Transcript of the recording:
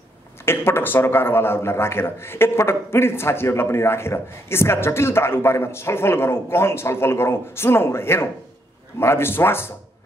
एकपटक सरकारवालाहरूलाई राखेर, एकपटक पीडित साथीहरूलाई पनि राखेर यसका जटिलताहरू बारेमा छलफल गरौँ, गहन छलफल गरौँ, सुनौँ र हेरौँ। मलाई विश्वास छ।